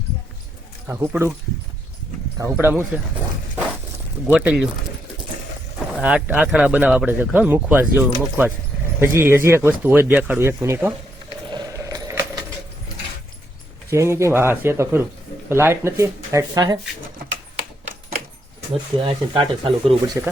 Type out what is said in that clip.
આ હુપડું, આ હુપડામાં શું છે? ગોટલિયું. આ આથણા બનાવવા પડે છે, ખબર, મુખવાસ જેવું મુખવાસ. હજી હજી એક વસ્તુ હોય તો દેખાડું, એક મિનિટ હો. છે અહીંયા કેમ? હા, છે તો ખરું. લાઇટ નથી, લાઇટ થાય નથી. આ છે, ટાટે ચાલુ કરવું પડશે કા?